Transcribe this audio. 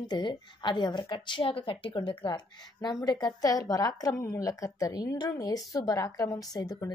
அதை அவர் கட்சியாக கட்டி கொண்டிருக்கிறார். நம்முடைய கர்த்தர் பராக்கிரமம் உள்ள கர்த்தர். இன்றும் இயேசு பராக்கிரமம் செய்து கொண்டு.